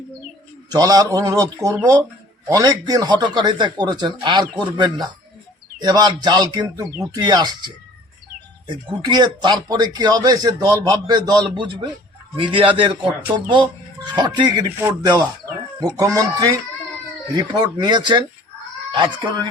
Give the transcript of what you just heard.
চলার অনুরোধ করব। অনেক দিন হঠকারিতা করেছেন, আর করবেন না। এবার জাল কিন্তু গুটিয়ে আসছে, এই গুটিয়ে তারপরে কি হবে সে দল ভাববে, দল বুঝবে। মিডিয়াদের কর্তব্য সঠিক রিপোর্ট দেওয়া। মুখ্যমন্ত্রী রিপোর্ট নিয়েছেন, আজকের।